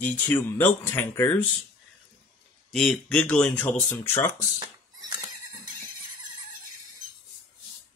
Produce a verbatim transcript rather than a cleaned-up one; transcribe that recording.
The two milk tankers, the giggling troublesome trucks.